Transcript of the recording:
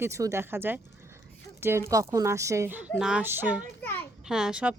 কিছু দেখা যায়, ট্রেন কখন আসে না আসে, হ্যাঁ সব।